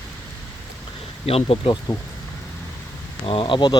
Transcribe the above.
I on po prostu, a woda